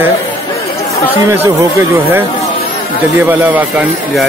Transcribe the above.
इसी में से होके जो है जलियांवाला बाग कांड।